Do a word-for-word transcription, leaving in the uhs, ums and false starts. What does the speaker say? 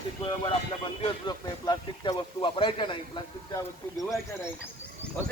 वर आपल्या बंदी असू शकते. प्लास्टिकच्या वस्तू वापरायच्या नाही, प्लास्टिकच्या वस्तू घेवायच्या नाही. असे.